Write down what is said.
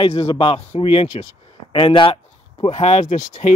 Is about 3 inches, and that has this tape.